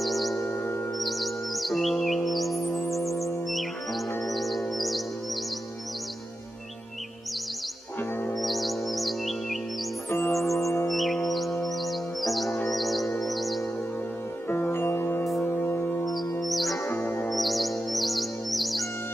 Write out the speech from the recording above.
(no speech)